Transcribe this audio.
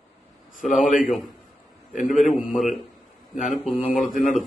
അസ്സലാമു അലൈക്കും. എന്റെ പേര് ഉമ്മർ. ഞാൻ കുന്നംകുളത്തിനടുത്ത്.